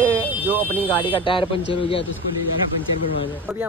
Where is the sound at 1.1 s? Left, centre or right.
Centre.